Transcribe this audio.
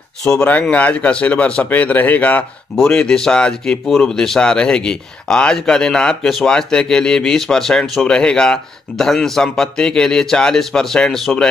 शुभ रंग आज का सिल्वर सफेद रहेगा। बुरी दिशा आज की पूर्व दिशा रहेगी। आज का दिन आपके स्वास्थ्य के लिए 20% शुभ रहेगा। धन संपत्ति के लिए 40% शुभ।